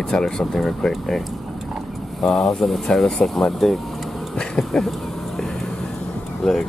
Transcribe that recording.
Tell her something real quick. Hey. I was gonna tell her to suck my dick. Look.